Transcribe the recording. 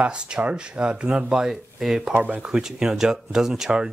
Fast charge. Do not buy a power bank which doesn't charge.